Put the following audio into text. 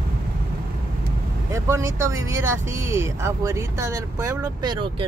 Es bonito vivir así, afuerita del pueblo, pero que